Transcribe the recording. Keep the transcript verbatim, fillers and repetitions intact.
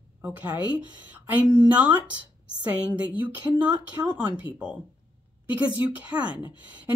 Okay? I'm not saying that you cannot count on people, because you can. And